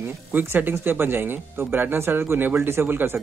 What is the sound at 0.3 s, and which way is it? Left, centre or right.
Speech, right.